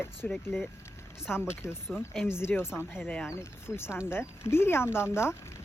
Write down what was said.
Sürekli sen bakıyorsun. Emziriyorsan hele yani full sende. Bir yandan da